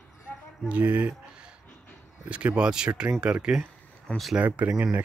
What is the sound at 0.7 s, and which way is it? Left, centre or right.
Speech, centre.